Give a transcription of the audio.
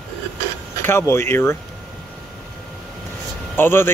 Cowboy era. Although they